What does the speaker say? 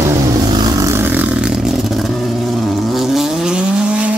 (no speech)